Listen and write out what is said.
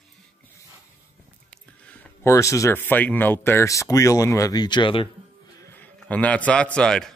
Horses are fighting out there, squealing with each other. And that's that side.